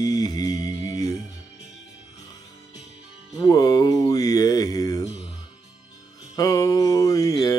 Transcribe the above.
Whoa, yeah. Oh, yeah.